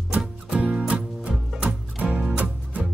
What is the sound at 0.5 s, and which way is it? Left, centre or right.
Music, right.